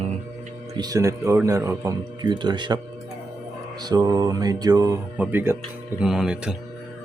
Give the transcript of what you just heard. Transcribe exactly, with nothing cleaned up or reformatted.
Pisonet owner or computer shop. So medyo mabigat yung monitor.